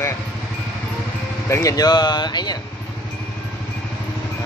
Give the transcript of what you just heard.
Đừng nhìn vô ấy nha.